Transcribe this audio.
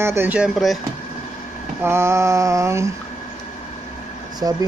Natin, syempre, ang sabi.